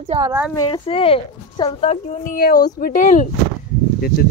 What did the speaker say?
जा रहा है मेरे से, चलता क्यों नहीं है हॉस्पिटल?